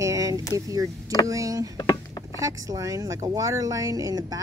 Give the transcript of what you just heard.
And if you're doing a PEX line, like a water line in the back